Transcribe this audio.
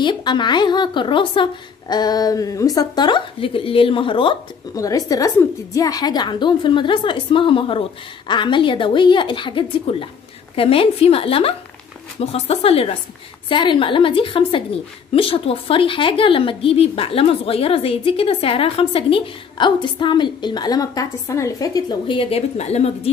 بيبقى معاها كراسة مسطرة للمهارات. مدرسه الرسم بتديها حاجة عندهم في المدرسة اسمها مهارات، أعمال يدوية، الحاجات دي كلها. كمان في مقلمه مخصصة للرسم، سعر المقلمه دي 5 جنيه. مش هتوفري حاجة لما تجيبي مقلمه صغيرة زي دي كده سعرها 5 جنيه، أو تستعمل المقلمه بتاعت السنة اللي فاتت لو هي جابت مقلمه جديدة.